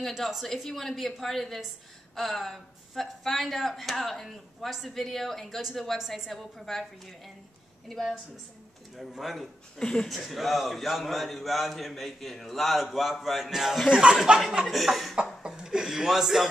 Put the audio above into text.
Adults. So if you want to be a part of this, find out how and watch the video and go to the websites that we'll provide for you. And anybody else want to say anything? Young Money. Yo, Young Money, we're out here making a lot of guap right now. If you want some.